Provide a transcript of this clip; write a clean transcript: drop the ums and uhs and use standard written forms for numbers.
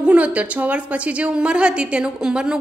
ગુણોત્તર, 6 વર્ષ પછી જે ઉંમર હતી તેનો ઉંમરનો.